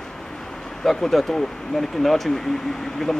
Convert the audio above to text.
Tako da je to na neki način i bila